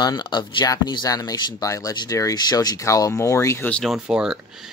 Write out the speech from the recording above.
Of Japanese animation by legendary Shoji Kawamori, who's known for